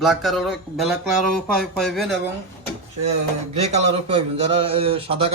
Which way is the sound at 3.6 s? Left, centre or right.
Centre.